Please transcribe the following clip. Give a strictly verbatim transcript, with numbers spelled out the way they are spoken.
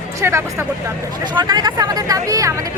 সে ব্যবস্থা করতে হবে। সেটা সরকারের কাছে আমাদের দাবি, আমাদের।